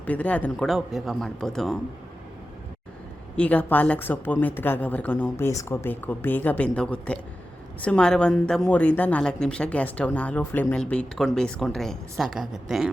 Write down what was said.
ಇದ್ದರೆ ಅದನ್ನು ಕೂಡ ಉಪಯೋಗ ಮಾಡ್ಬೋದು. ಈಗ ಪಾಲಕ್ ಸೊಪ್ಪು ಮೆತ್ತಗಾಗೋವರೆಗೂ ಬೇಯಿಸ್ಕೋಬೇಕು. ಬೇಗ ಬೆಂದೋಗುತ್ತೆ. ಸುಮಾರು ಒಂದು 3ರಿಂದ 4 ನಿಮಿಷ ಗ್ಯಾಸ್ ಸ್ಟವ್ನ ಲೋ ಫ್ಲೇಮ್ನಲ್ಲಿ ಇಟ್ಕೊಂಡು ಬೇಯಿಸ್ಕೊಂಡ್ರೆ ಸಾಕಾಗುತ್ತೆ.